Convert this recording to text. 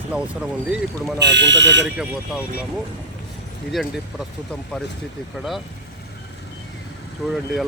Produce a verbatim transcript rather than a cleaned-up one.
అవసరం ఉంది. ఇప్పుడు మనం ఆ గుంట దగ్గరికే పోతా ఉన్నాము. ఇదండి ప్రస్తుతం పరిస్థితి ఇక్కడ. చూడండి.